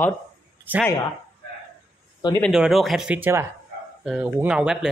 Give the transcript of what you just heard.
ใช่เหรอ ตัวนี้เป็น Dorado Catfish ใช่ป่ะ เออหูเงาแวบเลย